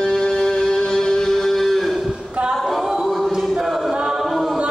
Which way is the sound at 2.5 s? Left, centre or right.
Centre.